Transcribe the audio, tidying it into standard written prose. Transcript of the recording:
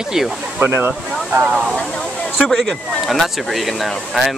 Thank you. Vanilla. Super Egan. I'm not Super Egan now. I'm